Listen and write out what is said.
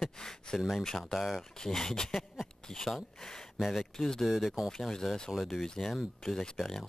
C'est le même chanteur qui chante, mais avec plus de confiance, je dirais, sur le deuxième, plus d'expérience.